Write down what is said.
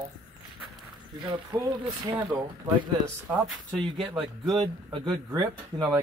You're gonna pull this handle like this up till you get like a good grip,